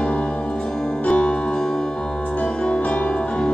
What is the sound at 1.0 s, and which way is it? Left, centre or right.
Music, left.